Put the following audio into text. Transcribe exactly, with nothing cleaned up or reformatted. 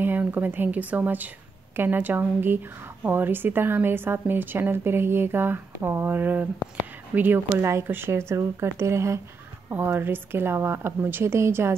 हैं, उनको मैं thank you so much कहना चाहूँगी। और इसी तरह मेरे साथ मेरे चैनल पे रहिएगा और वीडियो को लाइक और शेयर ज़रूर करते रहें। और इसके अलावा अब मुझे दें इजाज़त।